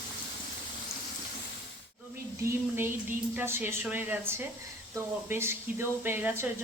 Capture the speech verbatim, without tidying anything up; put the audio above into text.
একদমই ডিম নেই, ডিমটা শেষ হয়ে গেছে, তো বেশ খিদেও পেয়ে গেছে, ওই।